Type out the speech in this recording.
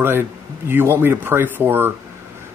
You want me to pray for